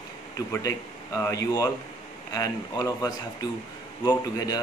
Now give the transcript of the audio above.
to protect you all, and all of us have to work together.